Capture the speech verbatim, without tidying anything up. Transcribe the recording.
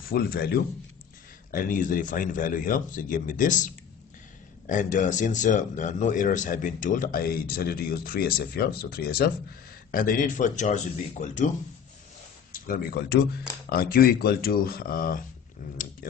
Full value. I didn't use the refined value here, so it gave me this. And uh, since uh, no errors have been told, I decided to use three S F here. So three S F, and the unit for charge will be equal to gonna be equal to uh, Q equal to uh,